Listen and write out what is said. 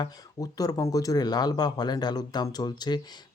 উত্তরবঙ্গ জুড়ে লাল বা হল্যান্ড আলুর দাম চলছে।